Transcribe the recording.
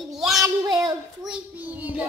And we're sleeping.